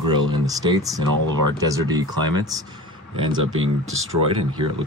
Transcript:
Grill in the States, in all of our deserty climates, it ends up being destroyed, and here it looks.